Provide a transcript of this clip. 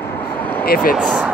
If it's